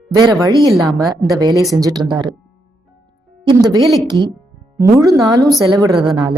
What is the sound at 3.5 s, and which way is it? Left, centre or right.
Speech, centre.